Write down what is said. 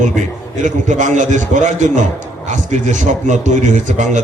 বলবে, এরকম একটা বাংলাদেশ গড়ার জন্য আজকের যে স্বপ্ন তৈরি হয়েছে বাংলাদেশ।